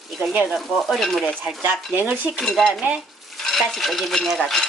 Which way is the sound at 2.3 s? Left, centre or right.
Centre.